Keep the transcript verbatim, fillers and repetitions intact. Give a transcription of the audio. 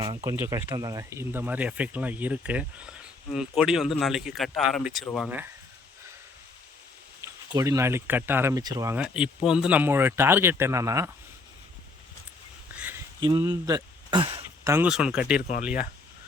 கொஞ்சம் கஷ்டம்தாங்க. இந்த மாதிரி எஃபெக்ட்லாம் இருக்குது. கொடி வந்து நாளைக்கு கட்ட ஆரம்பிச்சிருவாங்க. கொடி நாளைக்கு கட்ட ஆரம்பிச்சிருவாங்க. இப்போ வந்து நம்மளோட டார்கெட் என்னென்னா, இந்த தங்குசோன் கட்டியிருக்கோம் இல்லையா?